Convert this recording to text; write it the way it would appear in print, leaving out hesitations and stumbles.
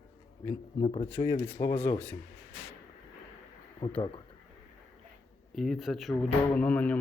Він не працює від слова зовсім. Отак от. І це чудо, воно на ньому.